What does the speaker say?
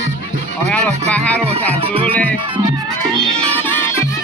Oigan los pájaros azules.